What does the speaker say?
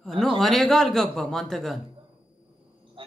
No፣ እኔ ጋር አልገባም፣ አንተ ጋር ነው።